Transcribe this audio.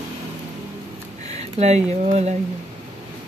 Lah yo, lah yo.